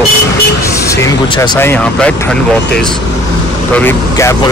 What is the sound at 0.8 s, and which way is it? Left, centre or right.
Speech, centre.